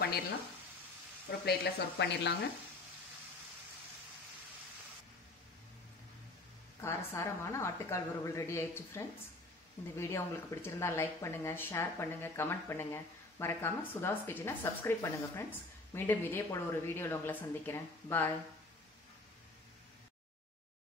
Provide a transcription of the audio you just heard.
பண்ணிடலாம். ஒரு பிளேட்டில் சர்வ் பண்ணிடலாங்க. காரசாரமான ஆட்டுக்கால் வறுவல் ரெடி ஆயிடுச்சு ஃப்ரெண்ட்ஸ். இந்த வீடியோ உங்களுக்கு பிடிச்சிருந்தா லைக் பண்ணுங்கள், ஷேர் பண்ணுங்கள், கமெண்ட் பண்ணுங்கள். மறக்காமல் சுதாஸ் கிச்சனை சப்ஸ்கிரைப் பண்ணுங்கள் ஃப்ரெண்ட்ஸ். மீண்டும் இதே போல் ஒரு வீடியோவில் உங்களை சந்திக்கிறேன். பாய்.